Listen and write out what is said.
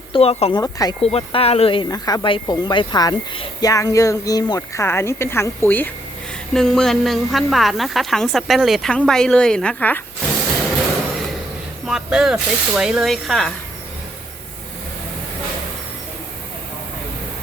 ตัวของรถไถคูโบต้าเลยนะคะ ใบผงใบผานยางเยิงมีหมดค่ะ อันนี้เป็นถังปุ๋ย 11,000 บาทนะคะ ถังสแตนเลสทั้งใบเลยนะคะ มอเตอร์สวยๆเลยค่ะ